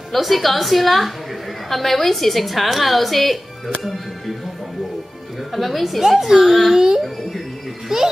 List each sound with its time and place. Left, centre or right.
0.1 s a woman's voice: centre
5.5 s a woman's voice: centre
5.9 s a child's voice: centre